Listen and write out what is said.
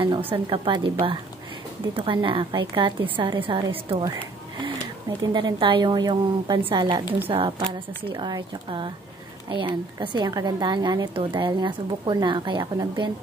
Ano, saan ka pa, diba? Dito ka na kay Cathy Sari Sari Store. May tinda rin tayo yung pansala dun sa para sa CR, tsaka ayan, kasi ang kagandahan nga nito dahil nga subok ko na kaya ako nagbenta.